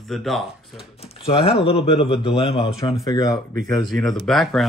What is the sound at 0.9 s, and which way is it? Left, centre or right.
Speech, left.